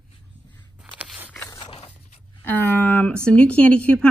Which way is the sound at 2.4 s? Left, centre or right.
Left.